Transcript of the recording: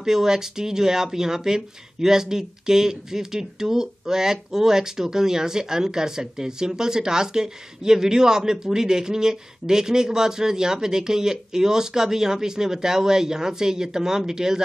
पे OXT जो है आप यहाँ पे USD के 52 OX token यहाँ से अर्न कर सकते हैं। सिंपल से टास्क है, ये वीडियो आपने पूरी देखनी है। देखने के बाद फ्रेंड्स यहाँ पे देखें ये EOS का भी यहाँ पे इसने बताया हुआ है, यहाँ से ये तमाम डिटेल्स।